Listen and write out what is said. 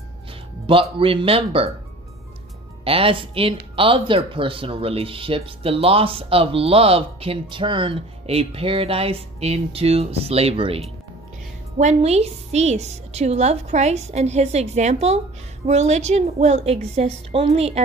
But remember, as in other personal relationships, the loss of love can turn a paradise into slavery. When we cease to love Christ and his example, religion will exist only